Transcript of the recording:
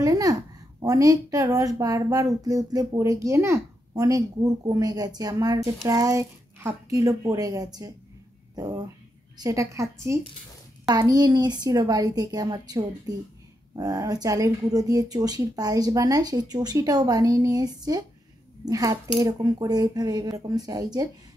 না অনেকটা রস বারবার উতলে উতলে পড়ে গিয়ে না অনেক গুড় কমে গেছে, আমার প্রায় হাফ কিলো পড়ে গেছে। তো সেটা খাচ্ছি। বানিয়ে নিয়ে এসেছিলো বাড়ি থেকে আমার সর্দি, চালের গুঁড়ো দিয়ে চষির পায়েস বানায়, সেই চষিটাও বানিয়ে নিয়ে এসছে হাতে এরকম করে, এইভাবে এরকম সাইজের।